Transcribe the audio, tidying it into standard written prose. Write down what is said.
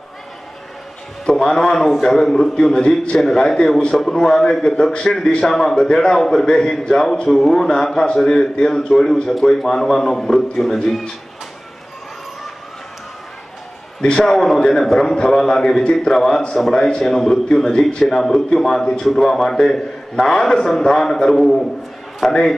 તો માનવાનું કે હવે મૃત્યુ નજીક છે. ને રાતે એવું સપનું આવે કે દક્ષિણ દિશામાં ગધેડા ઉપર બેહીને જાઉં છું ને આખા શરીરે તેલ ચોળ્યું છે, તોય માનવાનું મૃત્યુ નજીક છે. દિશાઓનો જેને ભ્રમ થવા લાગે, વિચિત્ર અવાજ સંભળાય છે, એનું મૃત્યુ નજીક છે. એના મૃત્યુમાંથી છૂટવા માટે નાદ સંધાન કરવું અને.